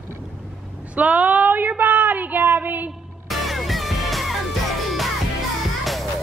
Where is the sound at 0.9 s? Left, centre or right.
Right.